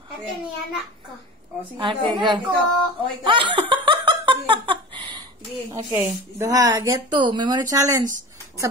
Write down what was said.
Ate ni anak ko. Oh, sige, ikaw. Okay, go. Ikaw. Oh, ikaw. Sige. Sige. Okay. Duha, get two. Memory challenge. Sa